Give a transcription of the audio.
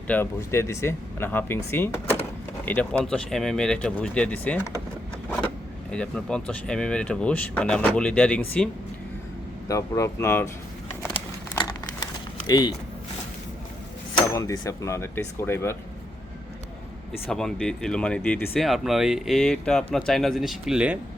একটা ভুষ দিয়ে দিছে, মানে হাফ ইঞ্চি। এটা 50 mm এর একটা ভুষ দিয়ে দিছে। এই যে আপনার 50 mm এর একটা ভুষ, মানে আমরা বলি 1.5 ইঞ্চি। তারপর আপনার এই সাবান দিছে, আপনার একটা স্ক্রুড্রাইভার, এই সাবান দিয়ে মানে দিয়ে দিছে। আপনার এইটা আপনার চাইনা জিনিস কিনলে।